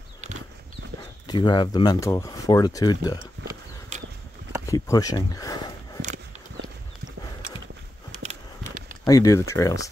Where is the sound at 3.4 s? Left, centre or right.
Right.